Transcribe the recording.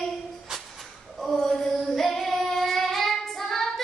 O'er the land of